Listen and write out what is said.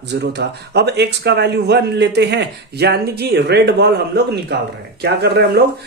0 था। अब x का वैल्यू 1 लेते हैं, यानी कि रेड बॉल हम लोग निकाल रहे हैं। क्या कर रहे हैं हम लोग?